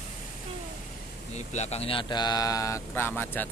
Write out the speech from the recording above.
Ini belakangnya ada Kramat Jati.